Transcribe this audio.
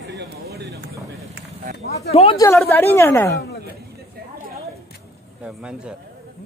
டோச்சல் எடுத்து அடிங்க அண்ணா. மஞ்சள்.